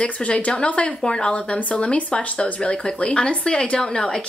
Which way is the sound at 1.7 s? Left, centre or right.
Left.